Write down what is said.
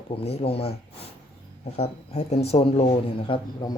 ปุ่มนี้ลงมานะครับ ให้เป็นโซน low เนี่ยนะครับเรามา